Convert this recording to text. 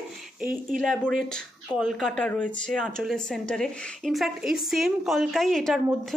এই ইল্যাবোরেট কলকাটা রয়েছে আঁচলের সেন্টারে। ইনফ্যাক্ট এই সেম কলকাই এটার মধ্যে।